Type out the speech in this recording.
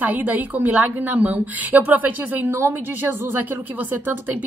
Sair daí com o milagre na mão. Eu profetizo em nome de Jesus aquilo que você tanto tem